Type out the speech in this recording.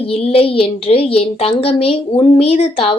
இல்லை என்று என் தங்கமே உன் மீது.